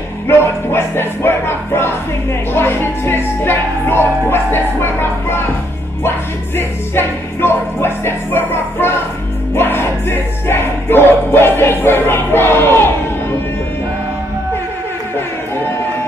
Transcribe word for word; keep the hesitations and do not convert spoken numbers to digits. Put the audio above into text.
Northwest, that's where I'm from. Washington State, Northwest, that's where I'm from. Washington State, Northwest, that's where I'm from. Washington State, Northwest, that's where I'm from.